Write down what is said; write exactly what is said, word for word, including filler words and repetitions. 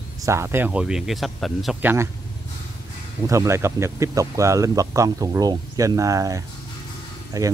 Xã Thang Hội viện cái sách tỉnh Sóc Trăng. Cũng thơm lại cập nhật tiếp tục linh vật con thuồng luồng trên.